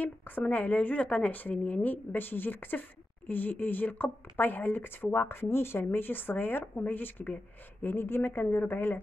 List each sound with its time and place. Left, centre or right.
0.0 s a woman's voice: left